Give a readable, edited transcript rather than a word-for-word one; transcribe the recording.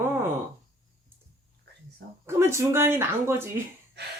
그래서? 그러면 중간이 난 거지.